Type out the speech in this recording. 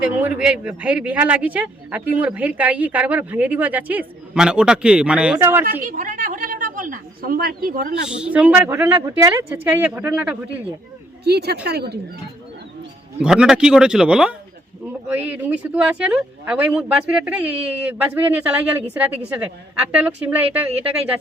মোর ভাইয়ের বিহা লাগিছে আর তুই মোর ভাইয়ের ই কারবার ভাঙে দিব যাচ্ছিস। মানে ওটা কে মানে? ওটা আবার কি? সোমবার কি ঘটনা ঘটল? সোমবার ঘটনা ঘটিয়ালে ছেচকারিয়ে ঘটনাটা ঘটিল যে। কি ছেতকারি ঘটিল? ঘটনাটা কি ঘটেছিল বলো? ওই রুমি সুতু আসে না, আর ওই মুখ বাসবিড়ার টাকা বাসবিড়া নিয়ে চালাই গেলে ঘিসরাতে ঘিসরাতে একটা লোক সিমলা এটাকাই যাচ্ছে।